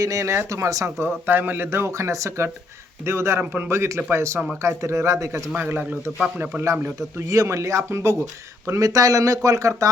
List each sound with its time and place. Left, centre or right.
0.0 s speech: right
1.3 s speech: right
5.5 s a man's voice: right